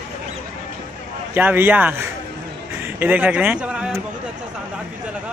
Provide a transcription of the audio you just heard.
क्या भैया ये देख सकते हैं, बहुत अच्छा शानदार पिज्जा लगा।